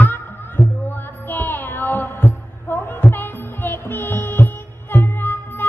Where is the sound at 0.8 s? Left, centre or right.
Left.